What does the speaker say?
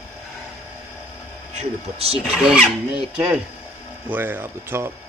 Should have put 16 in there too. Where? Up the top?